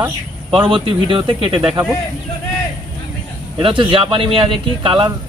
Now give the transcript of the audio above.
পরবর্তী ভিডিওতে কেটে দেখাবো। এটা হচ্ছে জাপানি মিয়াজাকি, কালার।